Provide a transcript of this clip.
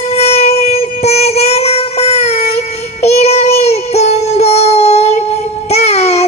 തരളമായി ഇളവേൽക്കുമ്പോൾ.